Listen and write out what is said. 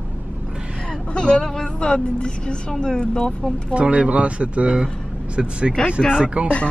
On a l'impression d'avoir des discussions d'enfants de 3 ans. T'enlèveras cette séquence. Hein.